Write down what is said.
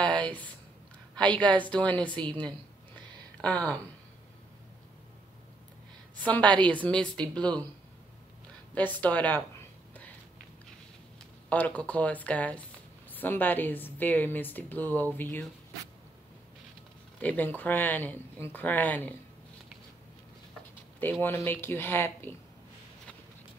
Guys, how you guys doing this evening? Somebody is misty blue. Let's start out. Article cards, guys. Somebody is very misty blue over you. They've been crying and crying. They want to make you happy.